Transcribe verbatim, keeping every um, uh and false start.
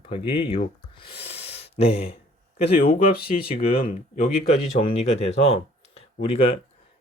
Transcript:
곱하기 육. 네. 그래서 요 값이 지금 여기까지 정리가 돼서 우리가